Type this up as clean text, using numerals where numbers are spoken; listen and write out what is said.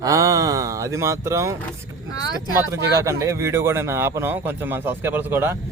అది మాత్రం స్కిప్ మాత్రం చేయకండి. వీడియో కూడా నేను ఆపను. కొంచెం మన సబ్స్క్రైబర్స్ కూడా.